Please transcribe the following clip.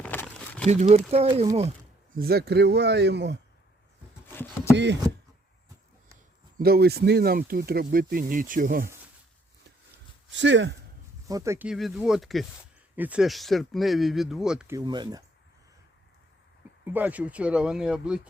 Підвертаємо, закриваємо, і до весни нам тут робити нічого. Все, отакі відводки. І це ж серпневі відводки в мене. Бачу, вчора вони облетіли.